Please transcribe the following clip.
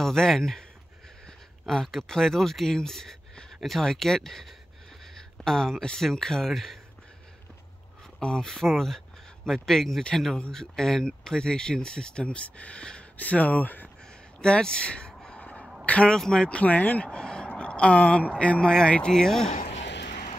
Then I could play those games until I get a SIM card for my big Nintendo and PlayStation systems. So that's kind of my plan and my idea.